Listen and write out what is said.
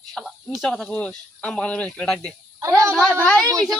শালা মিছা কথা কোস, আম বাগানের মালিককে ডাক দে। আরে ভাই, ভাই।